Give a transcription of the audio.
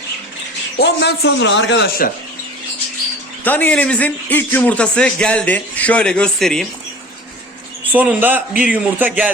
Ondan sonra arkadaşlar, Daniel'imizin ilk yumurtası geldi. Şöyle göstereyim. Sonunda bir yumurta geldi.